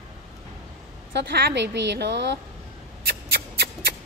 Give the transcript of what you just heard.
Txhob thab baby los.